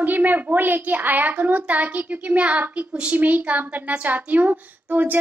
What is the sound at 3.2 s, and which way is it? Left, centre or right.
Speech, right.